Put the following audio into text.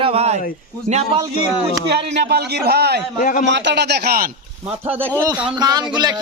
ভাই নেপাল গির, কুচবিহারি নেপাল গির ভাই। মাথাটা দেখান, মাথা দেখেন, কানগুলো।